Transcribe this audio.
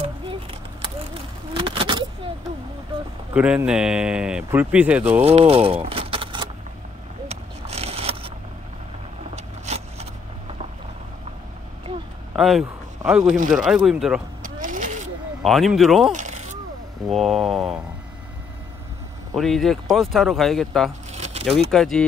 여기 불빛에도 묻었어. 그랬네. 불빛에도. 아이고, 아이고 힘들어. 아이고 힘들어. 안 힘들어? 와. 우리 이제 버스 타러 가야겠다. 여기까지.